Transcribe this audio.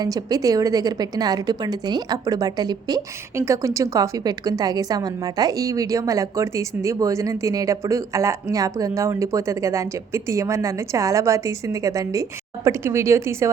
అని చెప్పి దేవుడి దగ్గర పెట్టిన అరటిపండు తిని అప్పుడు బట్టలిప్పి ఇంకా కొంచెం కాఫీ పెట్టుకుని తాగేసామన్నమాట. ఈ వీడియో మా లక్కోడు తీసింది. భోజనం తినేటప్పుడు అలా జ్ఞాపకంగా ఉండిపోతుంది కదా అని చెప్పి తీయమన్నాను. చాలా బాగా తీసింది కదండి. అప్పటికి వీడియో తీసే.